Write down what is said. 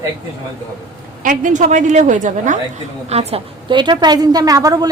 একদিন সময় দিতে হবে। একদিন সময় দিলে হয়ে যাবে না? একদিনের মধ্যে। আচ্ছা, তো এটার প্রাইসিংটা আমি আবারও বলে।